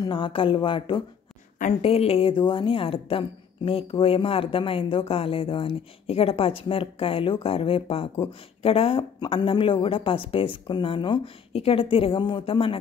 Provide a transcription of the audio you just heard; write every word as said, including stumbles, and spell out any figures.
నాకు అలవాటు. అంటే లేదు అని అర్థం, మీకు ఏమో అర్థమైందో కాలేదో అని. ఇక్కడ పచ్చిమిరపకాయలు, కరివేపాకు, ఇక్కడ అన్నంలో కూడా పసుపు వేసుకున్నాను. ఇక్కడ తిరగమూత మన.